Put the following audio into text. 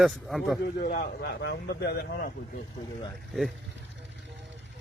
আনতো। রাউন্ড দেয়া দেখো না, কই যায়।